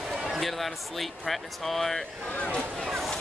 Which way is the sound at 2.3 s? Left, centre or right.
Left.